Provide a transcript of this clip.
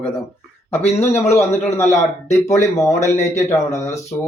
സ്വാഗതം. അപ്പൊ ഇന്നും നമ്മൾ വന്നിട്ടുള്ള നല്ല അടിപൊളി മോഡൽ നൈറ്റി ആയിട്ടാണ്. നല്ല.